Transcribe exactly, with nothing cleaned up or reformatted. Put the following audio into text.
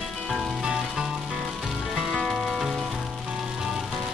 (no speech)